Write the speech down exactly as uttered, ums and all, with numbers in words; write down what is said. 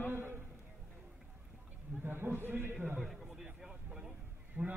C'est un beau sprint.